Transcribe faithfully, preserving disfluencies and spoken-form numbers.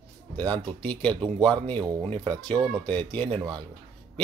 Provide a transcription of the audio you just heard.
Te dan tu ticket, un warning o una infracción, o te detienen o algo.